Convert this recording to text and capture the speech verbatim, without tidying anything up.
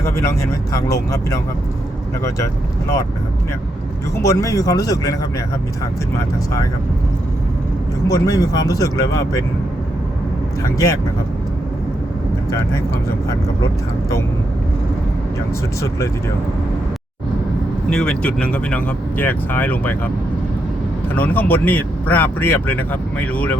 ครับพี่น้องเห็นไหมทางลงครับพี่น้องครับ แล้วก็จะลอดนะครับเนี่ยอยู่ข้างบนไม่มีความรู้สึกเลยนะครับเนี่ยครับมีทางขึ้นมาทางซ้ายครับ อยู่ข้างบนไม่มีความรู้สึกเลยว่าเป็น ทางแยกนะครับ เป็นการให้ความสำคัญกับรถทางตรง อย่างสุดๆเลยทีเดียว นี่ก็เป็นจุดหนึ่งครับพี่น้องครับ แยกซ้ายลงไปครับ ถนนข้างบนนี่ราบเรียบเลยนะครับ ไม่รู้เลย